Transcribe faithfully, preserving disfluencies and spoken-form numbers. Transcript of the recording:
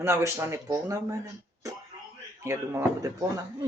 Вона вийшла не повна в мене. Я думала, буде повна. Ну,